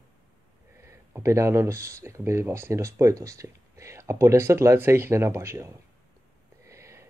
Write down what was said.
Opět dáno jakoby vlastně do spojitosti. A po 10 let se jich nenabažil.